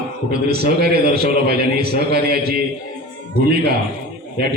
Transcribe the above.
कुठंतरी सहकार्य दर्शवलं पाहिजे आणि सहकार्याची भूमिका या.